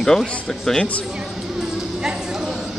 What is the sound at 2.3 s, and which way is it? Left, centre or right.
Chatter, centre.